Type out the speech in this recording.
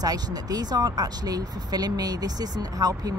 That these aren't actually fulfilling me, this isn't helping.